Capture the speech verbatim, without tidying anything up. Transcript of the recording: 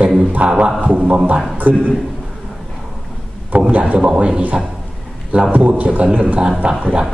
เป็นภาวะภูมิบำบัดขึ้น ผมอยากจะบอกว่าอย่างนี้ครับ เราพูดเกี่ยวกับเรื่องการปรับระดับ